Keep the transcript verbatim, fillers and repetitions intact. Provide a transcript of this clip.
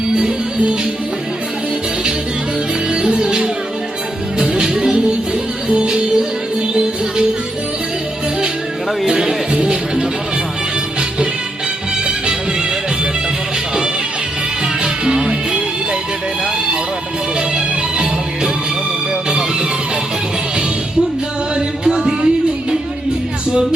നിങ്ങളുടെ വീഡിയോയിലെ വെട്ടം സാധനം, നിങ്ങളുടെ വീഡിയോയിലെ വെട്ടം സാധനം. ആ ഈ ഈ ലൈറ്റ് ഇട്ട് കഴിഞ്ഞാൽ അവിടെ വെട്ടം കിട്ടും. നിങ്ങളുടെ വീട് നിങ്ങൾ മുമ്പേ വന്ന് കളിച്ചു. പൊന്നാരം കതിരും. സ്വർണ്ണ.